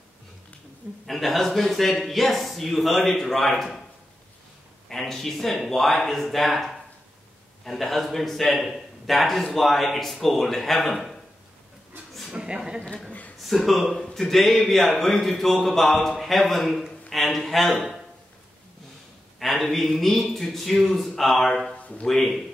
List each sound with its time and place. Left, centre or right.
1.0 s a man's voice: centre
4.8 s a man's voice: centre
12.3 s speech: centre
13.4 s a man's voice: centre
17.1 s a sound: centre
19.4 s a man's voice: centre
21.7 s a sound: left
22.0 s speech: centre